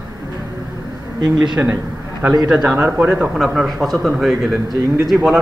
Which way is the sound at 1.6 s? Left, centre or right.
Centre.